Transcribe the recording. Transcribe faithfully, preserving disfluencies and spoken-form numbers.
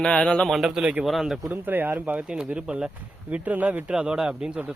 அதனால தான் மண்டபத்தில் வைக்க போகிறோம். அந்த குடும்பத்தில் யாரும் பார்க்கறது எனக்கு விருப்பம் இல்லை, விட்டுருன்னா விட்டுரு அதோட அப்படின்னு சொல்லிட்டு.